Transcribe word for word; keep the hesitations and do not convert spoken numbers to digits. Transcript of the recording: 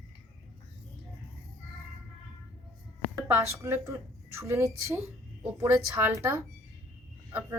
পাশগুলো একটু ছুলে নিচ্ছি, ওপরে ছালটা আপনার।